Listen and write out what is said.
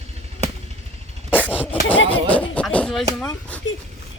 আর কিছু হয়েছে না?